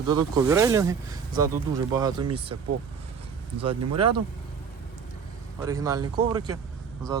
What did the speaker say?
Додаткові рейлінги. Ззаду дуже багато місця по задньому ряду. Оригінальні коврики. Ззаду.